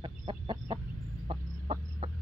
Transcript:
(no speech)